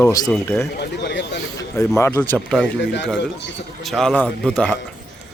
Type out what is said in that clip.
వస్తుంటే అది మాటలు చెప్పడానికి వీలు కాదు, చాలా అద్భుత.